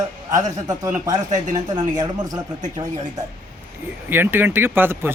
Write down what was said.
ಆದರ್ಶ ತತ್ವವನ್ನು ಪಾಲಿಸ್ತಾ ಇದ್ದೇನೆ ಅಂತ ನನಗೆ 2-3 ಸಲ ಪ್ರತ್ಯಕ್ಷವಾಗಿ ಹೇಳಿದ್ದಾರೆ. 8 ಗಂಟೆಗೆ ಪಾದಪೂಜೆ.